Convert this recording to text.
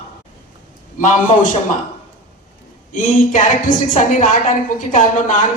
మా అమ్మ ఉషమ్మ. ఈ క్యారెక్టరిస్టిక్స్ అన్ని రావడానికి ముఖ్య కారణం నాన్న.